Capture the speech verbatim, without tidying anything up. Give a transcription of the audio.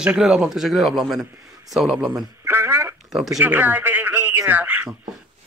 Teşekkürler ablam, teşekkürler ablam benim. Sağ ol ablam benim. Hı hı. Tamam, teşekkür ederim. Rica ederim, iyi günler. Tamam.